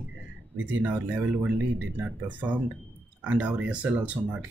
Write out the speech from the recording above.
Within our level only, did not performed, and our SL also not